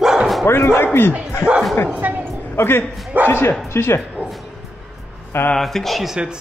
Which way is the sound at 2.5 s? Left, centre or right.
Left.